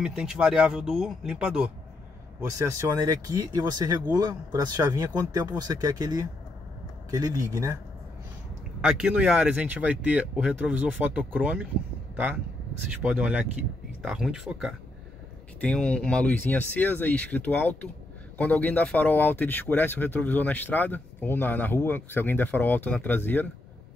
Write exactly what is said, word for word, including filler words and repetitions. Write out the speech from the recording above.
Intermitente variável do limpador. Você aciona ele aqui e você regula por essa chavinha quanto tempo você quer que ele, que ele ligue, né? Aqui no Yaris a gente vai ter o retrovisor fotocrômico, tá? Vocês podem olhar aqui, tá ruim de focar. Que tem um, uma luzinha acesa e escrito alto. Quando alguém dá farol alto, ele escurece o retrovisor na estrada ou na, na rua, se alguém der farol alto na traseira.